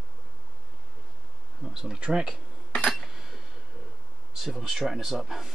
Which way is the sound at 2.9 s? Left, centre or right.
Centre.